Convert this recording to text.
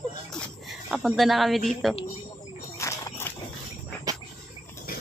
Papunta na kami dito.